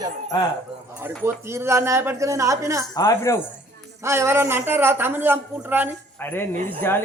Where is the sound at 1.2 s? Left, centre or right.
Centre.